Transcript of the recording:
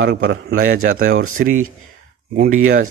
मार्ग पर लाया जाता है और श्री गुंडिया।